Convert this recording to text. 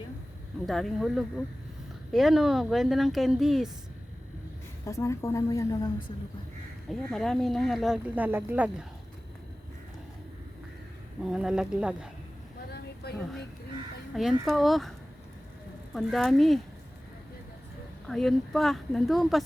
Ang daming hulog oh. Ayan oh, ganda ng candies. Tapos man, kunan mo yan hanggang sa lugar. Ayan, marami nang nalaglag. Mga nalaglag. Marami pa yung may green pa yun. Ayan pa oh. Ang dami. Ayun pa. Nandoon pa.